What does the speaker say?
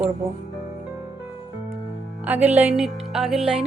করব। আগের লাইনে।